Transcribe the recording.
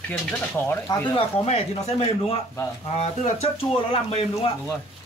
Chiên rất là khó đấy. À, tức là có mẻ thì nó sẽ mềm đúng không ạ? Vâng. À, tức là chất chua nó làm mềm đúng không ạ? Đúng rồi.